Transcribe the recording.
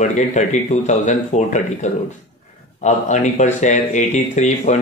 बढ़ के 32,430 करोड़। अब earning per share 83.